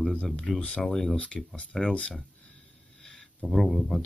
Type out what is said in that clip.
Вот это Blue Solidовский поставился. Попробую потом.